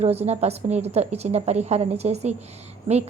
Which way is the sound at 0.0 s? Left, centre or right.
Right.